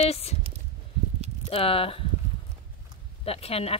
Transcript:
That can